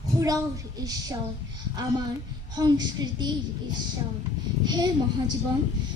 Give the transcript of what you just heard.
সুৰৰ ঈশ্বৰ, আমাৰ সংস্কৃতিৰ ঈশ্বৰ, হে মহাজীৱন।